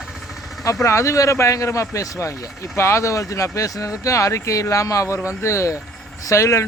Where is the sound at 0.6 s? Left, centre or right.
Left.